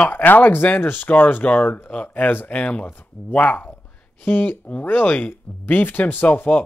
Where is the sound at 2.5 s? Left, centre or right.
Left.